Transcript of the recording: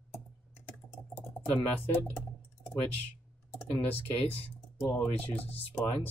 The method, which in this case will always use splines.